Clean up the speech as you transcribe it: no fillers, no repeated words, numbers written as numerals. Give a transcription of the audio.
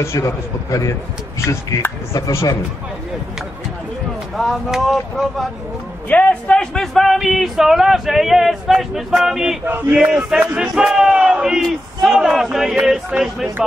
Na to spotkanie wszystkich zapraszamy. Jesteśmy z wami, solarze, jesteśmy z wami, jesteśmy z wami, solarze, jesteśmy z wami.